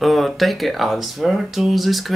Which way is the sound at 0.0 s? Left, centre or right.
Centre.